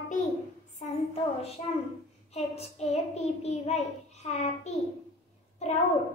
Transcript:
Happy సంతోషం. HAPPY happy. Proud.